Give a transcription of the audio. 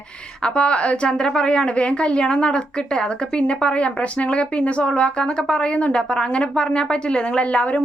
അപ്പോൾ ചന്ദ്ര പറയാണ്, വേഗം കല്യാണം നടക്കട്ടെ, അതൊക്കെ പിന്നെ പറയാം, പ്രശ്നങ്ങളൊക്കെ പിന്നെ സോൾവ് ആക്കാന്നൊക്കെ പറയുന്നുണ്ട്. അപ്പം അങ്ങനെ പറഞ്ഞാൽ പറ്റില്ല, നിങ്ങൾ എല്ലാവരും.